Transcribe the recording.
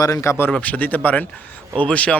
পারেন, কাপড় ব্যবসা দিতে পারেন অবশ্যই।